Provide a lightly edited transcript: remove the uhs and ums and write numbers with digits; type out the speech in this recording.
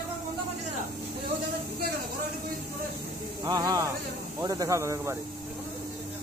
হ্যাঁ হ্যাঁ, ওটা দেখা দাও একবারে।